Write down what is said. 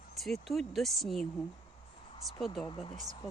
Цвітуть до снігу. Сподобались.